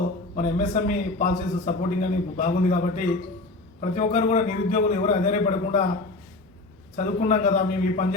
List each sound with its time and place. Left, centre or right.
0.3 s a man's voice: left
6.9 s a man's voice: left